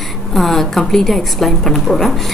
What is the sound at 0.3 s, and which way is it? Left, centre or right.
A woman's voice, centre.